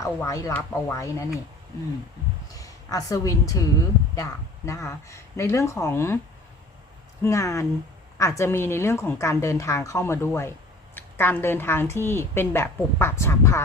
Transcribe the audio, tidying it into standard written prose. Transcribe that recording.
เอาไว้รับเอาไว้นะนี่ อัศวินถือดาบนะคะ ในเรื่องของ งานอาจจะมีในเรื่องของการเดินทางเข้ามาด้วย การเดินทางที่เป็นแบบปุบปับฉับพลัน